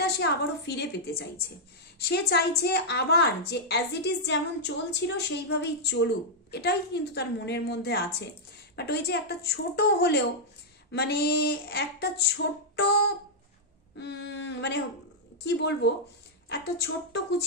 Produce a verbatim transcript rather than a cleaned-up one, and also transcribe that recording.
সে আবারও ফিরে পেতে চাইছে। সে চাইছে আবার যে as it is যেমন চলছিল সেইভাবেই চলুক, এটাই কিন্তু তার মনের মধ্যে আছে। বাট ওই যে একটা ছোট হলেও, মানে একটা ছোট্ট, মানে কি বলবো, একটা ছোট্ট কুচি।